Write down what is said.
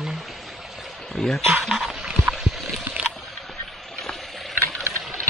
Oh iya tuh.